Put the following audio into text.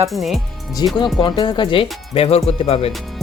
আপনি যে কোনো কন্টেন্টের কাজে ব্যবহার করতে পারবেন।